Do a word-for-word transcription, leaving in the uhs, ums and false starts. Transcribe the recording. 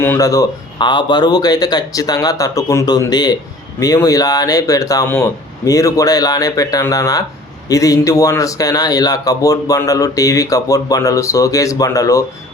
ఉండదు. ఆ బరువుకైతే ఖచ్చితంగా తట్టుకుంటుంది. మేము ఇలానే పెడతాము, మీరు కూడా ఇలానే పెట్టండి అన్న. ఇది ఇంటి ఓనర్స్కైనా ఇలా కబోర్డ్ బండలు, టీవీ కబోర్డ్ బండలు, షోకేస్ బండలు.